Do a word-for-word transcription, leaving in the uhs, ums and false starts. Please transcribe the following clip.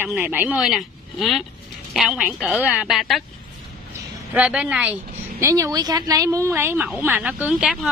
Dòng này bảy mươi nè. Ừ. Cao khoảng cỡ ba tấc. Rồi bên này nếu như quý khách lấy muốn lấy mẫu mà nó cứng cáp hơn.